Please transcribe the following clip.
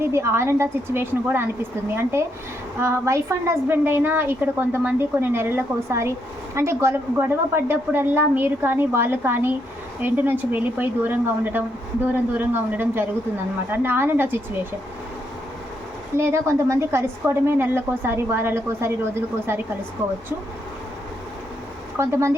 ఇది on and of situation కూడా అనిపిస్తుంది. అంటే wife and husband అయినా ఇక్కడ కొంతమంది కొన్ని నెలలకు ఒకసారి, అంటే గొడవ పడ్డప్పుడల్లా మీరు కానీ వాళ్ళు కానీ ఇంటి నుంచి వెళ్ళిపోయి దూరంగా ఉండటం, దూరం దూరంగా ఉండడం జరుగుతుంది అనమాట. అంటే on and of situation. లేదా కొంతమంది కలుసుకోవడమే నెలలకోసారి, వారాలకోసారి, రోజులకోసారి కలుసుకోవచ్చు. కొంతమంది.